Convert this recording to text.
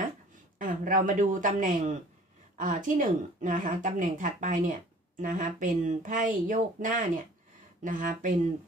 เรามาดูตำแหน่ง ที่1นะคะตำแหน่งถัดไปเนี่ยนะคะเป็นไพ่โยกหน้าเนี่ย นะคะเป็น